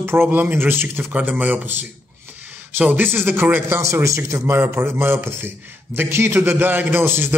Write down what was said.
Problem in restrictive cardiomyopathy. So this is the correct answer, restrictive myopathy. The key to the diagnosis is the